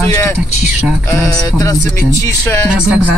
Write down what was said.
Jeszcze ta cisza, która jest pomiędzy Teraz chcę mieć tym, ciszę. która jest tak.